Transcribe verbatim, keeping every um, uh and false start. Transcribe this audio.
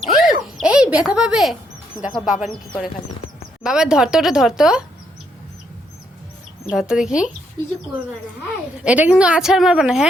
এই এই ব্যথা পাবে। দেখো বাবান কি করে খালি। বাবা ধরতো, ওটা ধরতো, ধরতো দেখি। কিছু করবে না, হ্যাঁ। এটা কিন্তু আছাড় মারবে না, হ্যাঁ।